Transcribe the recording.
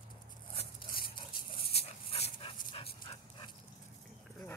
Good girl.